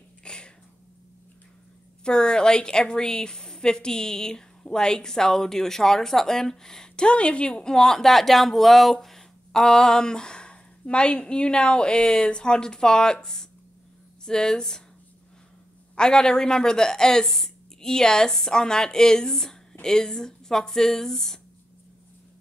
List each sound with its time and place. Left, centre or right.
0.2 s a sound: centre
2.0 s a woman's voice: centre
16.0 s a woman's voice: centre